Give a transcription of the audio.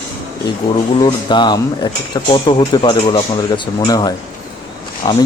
এই গরুগুলোর দাম এক একটা কত হতে পারে বলে আপনাদের কাছে মনে হয়? আমি